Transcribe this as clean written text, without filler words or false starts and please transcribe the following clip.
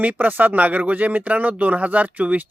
मी प्रसाद नागरगोजे. मित्रांनो, 2024.